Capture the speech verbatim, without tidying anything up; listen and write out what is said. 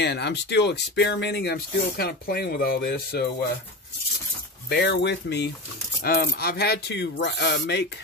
And I'm still experimenting. I'm still kind of playing with all this, so uh, bear with me. Um, I've had to uh, make